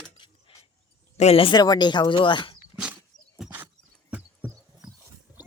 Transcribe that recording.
તો એ લસરપટ્ટી ખાવું જો.